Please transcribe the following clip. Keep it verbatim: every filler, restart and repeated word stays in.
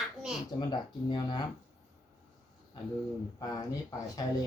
เนี่ย มันจะมาดักกินแนวน้ำอ่ะดูป่านี่ป่าชายเลน